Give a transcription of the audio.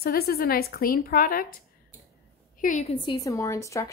So this is a nice clean product. Here you can see some more instructions.